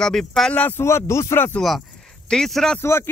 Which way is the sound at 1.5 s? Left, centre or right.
Left.